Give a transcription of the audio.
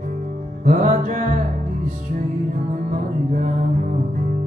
Well, I dragged you straight in the muddy ground.